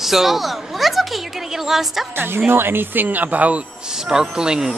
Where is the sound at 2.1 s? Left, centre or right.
Right.